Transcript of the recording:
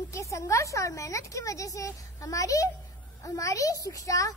उनके संघर्ष और मेहनत की वजह से हमारी शिक्षा।